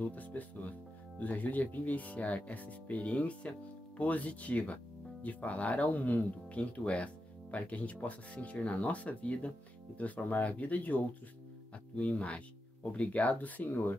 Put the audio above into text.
Outras pessoas. Nos ajude a vivenciar essa experiência positiva de falar ao mundo quem Tu és, para que a gente possa sentir na nossa vida e transformar a vida de outros à Tua imagem. Obrigado, Senhor.